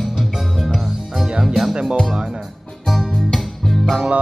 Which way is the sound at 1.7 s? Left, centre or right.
Right.